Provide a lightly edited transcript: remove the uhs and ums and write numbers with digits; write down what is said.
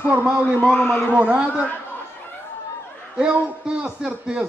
Transformar o limão numa limonada. Eu tenho a certeza.